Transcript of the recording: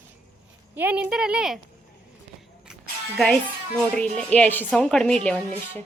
ಏ ನಿಂದ್ರಲ್ಲೇ. ಗೈಸ್, ನೋಡ್ರಿ ಇಲ್ಲೇ. ಏ, ಸೌಂಡ್ ಕಡಿಮೆ ಇಡ್ಲಿ ಒಂದು ನಿಮಿಷ.